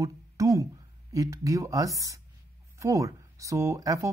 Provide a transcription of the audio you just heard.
2, it give us 4. So f of